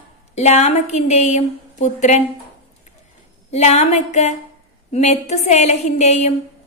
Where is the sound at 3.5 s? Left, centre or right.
Left.